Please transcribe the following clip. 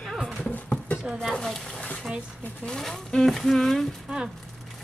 Oh. So that like tries your fingernails? Mm-hmm. Huh.